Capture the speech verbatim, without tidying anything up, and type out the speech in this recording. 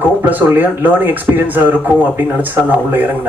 Plus ஒரு learning எக்ஸ்பீரியன்ஸாக இருக்கும் அப்படின்னு நினச்சி தான் நான் உள்ளே இறங்கினேன்.